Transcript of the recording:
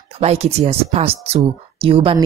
Baba Ekiti has passed to Yoruba.